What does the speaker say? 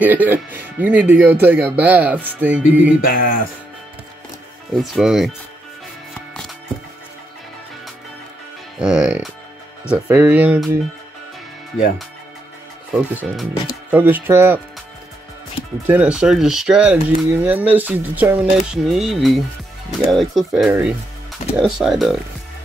You need to go take a bath, Stinky. BBB bath. That's funny. Alright. Is that fairy energy? Yeah. Focus energy. Focus Trap. Lieutenant Surge's Strategy. You got Misty's Determination Eevee. You got a Clefairy. You got a Psyduck.